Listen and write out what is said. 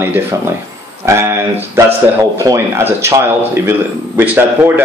Differently. And that's the whole point. As a child, if you Rich Dad Poor.